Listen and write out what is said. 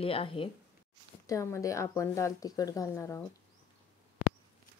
आहे. त्यामध्ये आपण लाल तिखट घालणार आहोत.